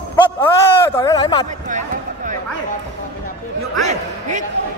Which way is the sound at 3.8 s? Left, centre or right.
Right.